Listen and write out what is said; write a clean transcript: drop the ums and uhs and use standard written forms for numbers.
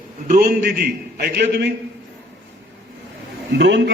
Drone दीदी ऐकले तुम्ही? ड्रोन.